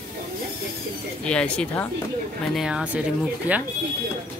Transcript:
ये आईसी था, मैंने यहाँ से रिमूव किया।